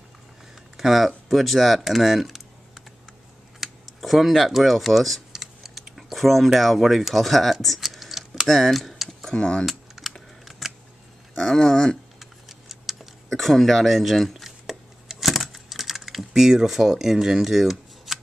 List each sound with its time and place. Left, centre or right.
0.7 s speech: centre
3.6 s computer keyboard: centre
4.5 s speech: centre
5.3 s typing: centre
9.2 s speech: centre
9.7 s typing: centre
10.4 s a sound: centre
11.3 s speech: centre
12.2 s a sound: centre
13.3 s chopping: centre
16.0 s speech: centre